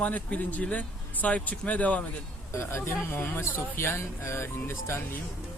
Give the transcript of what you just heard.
Emanet bilinciyle sahip çıkmaya devam edelim. Adım Muhammed Sufyan, Hindistanlıyım.